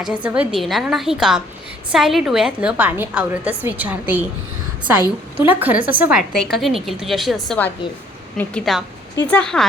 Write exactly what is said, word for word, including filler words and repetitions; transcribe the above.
माझ्याजवळ देणार नाही का? सायली डोळ्यातलं पाणी आवरतच विचारते. सायू, तुला खरंच असं वाटतंय का की निखिल तुझ्याशी असं वागेल? निकिता तिचा हात.